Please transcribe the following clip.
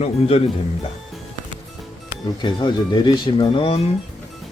운전이 됩니다. 이렇게 해서 이제 내리시면은.